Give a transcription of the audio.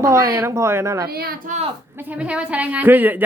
พลอยไงน้องพลอยน่ารัก อันนี้ชอบไม่ใช่ว่าใช้แรงงาน คือ